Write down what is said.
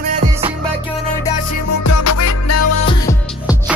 신발끈을 다시 묶어. Move it now.